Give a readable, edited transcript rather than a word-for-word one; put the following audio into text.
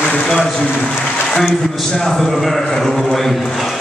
With the guys who came from the south of America all the way.